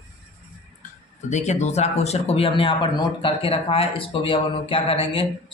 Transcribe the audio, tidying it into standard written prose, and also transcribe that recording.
तो देखिए दूसरा क्वेश्चन को भी हमने यहाँ पर नोट करके रखा है, इसको भी अब हम लोग क्या करेंगे,